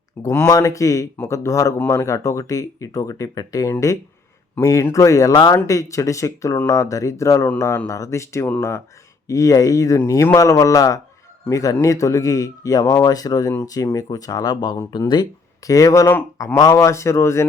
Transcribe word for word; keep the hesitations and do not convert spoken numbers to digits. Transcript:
గుమ్మానికి, ముఖద్వార గుమ్మానికి అటొకటి ఇటొకటి పెట్టేయండి. మీ ఇంట్లో ఎలాంటి చెడు శక్తులున్నా, దరిద్రాలున్నా, నరదిష్టి ఉన్నా ఈ ఐదు నియమాల వల్ల మీకు అన్నీ తొలగి ఈ అమావాస్య రోజు నుంచి మీకు చాలా బాగుంటుంది. కేవలం అమావాస్య రోజునే.